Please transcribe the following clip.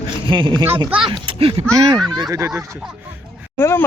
Aba! Ano naman?